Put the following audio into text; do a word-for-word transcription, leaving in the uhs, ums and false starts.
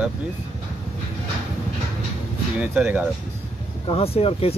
Piece, signature ग्यारह piece. कहाँ से और कैसे?